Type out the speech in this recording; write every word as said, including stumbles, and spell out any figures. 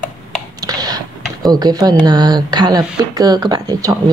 Ở cái phần uh, Color Picker các bạn sẽ chọn.